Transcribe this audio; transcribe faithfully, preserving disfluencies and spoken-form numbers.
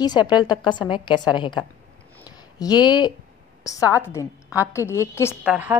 इक्कीस अप्रैल तक का समय कैसा रहेगा, ये सात दिन आपके लिए किस तरह।